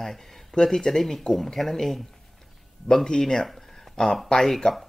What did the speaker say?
เพื่อที่จะได้มีกลุ่มแค่นั้นเอง บางทีเนี่ย ไปกับ